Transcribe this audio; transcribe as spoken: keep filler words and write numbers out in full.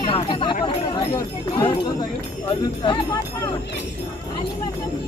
अजून.